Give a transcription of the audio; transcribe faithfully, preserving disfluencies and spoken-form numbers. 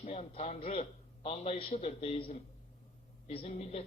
Tanrı anlayışıdır deizm. Bizim millet.